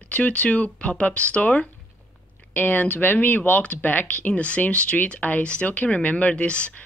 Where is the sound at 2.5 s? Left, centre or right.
Left.